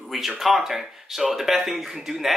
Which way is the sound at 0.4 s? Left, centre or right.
Centre.